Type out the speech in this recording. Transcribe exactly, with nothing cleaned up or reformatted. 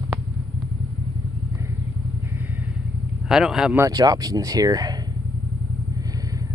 I don't have much options here.